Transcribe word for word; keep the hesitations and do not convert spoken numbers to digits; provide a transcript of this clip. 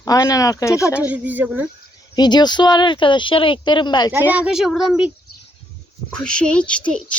Aynen arkadaşlar. Tek atıyoruz biz de bunu. Videosu var arkadaşlar, eklerim belki. Zaten arkadaşlar buradan bir şey çite,